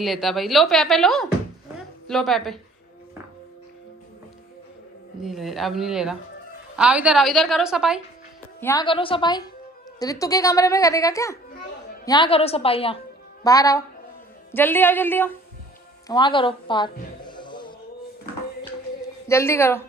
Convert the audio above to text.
लेता भाई। लो पेपे, लो लो पेपे। नहीं ले, अब नहीं ले रहा। आओ इधर आओ, इधर करो सफाई, यहाँ करो सफाई। रितु के कमरे में करेगा क्या? यहाँ करो सफाई, यहाँ बाहर आओ, जल्दी आओ, जल्दी आओ, वहाँ करो बाहर, जल्दी करो।